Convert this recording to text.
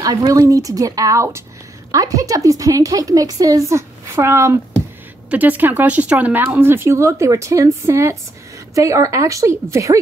I really need to get out. I picked up these pancake mixes from the discount grocery store in the mountains. And if you look, they were 10 cents. They are actually very